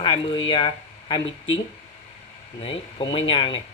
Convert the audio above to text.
20 29. Đấy, con máy ngang này.